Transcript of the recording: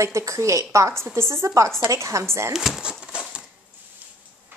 Like the Create box, but this is the box that it comes in.